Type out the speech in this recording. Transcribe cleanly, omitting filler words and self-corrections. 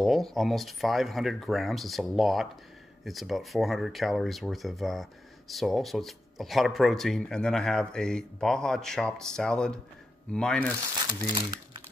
Almost 500 grams. It's a lot. It's about 400 calories worth of sole, so it's a lot of protein. And then I have a Baja chopped salad minus the